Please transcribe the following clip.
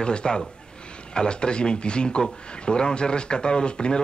De Estado. A las 3:25 lograron ser rescatados los primeros.